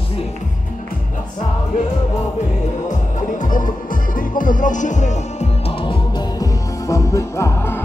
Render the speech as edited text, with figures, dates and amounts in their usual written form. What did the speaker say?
Dat zou je wel willen. Ik denk, die komt een droog shirt brengen. Van de.